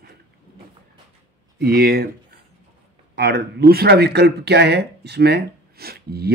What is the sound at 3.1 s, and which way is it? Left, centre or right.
Speech, right.